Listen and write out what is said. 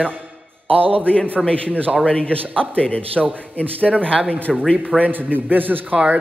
And all of the information is already just updated. So instead of having to reprint a new business card,